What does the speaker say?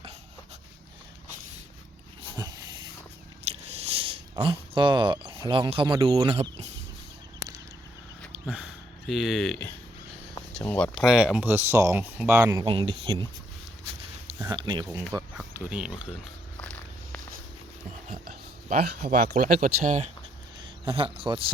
อ๋อก็ลองเข้ามาดูนะครับ นะที่ จังหวัดแพร่อำเภอ2บ้านวังหิน นะฮะนี่ผมก็พักอยู่นี่เมื่อคืน ไปฝากกดไลค์กดแชร์ นะฮะกด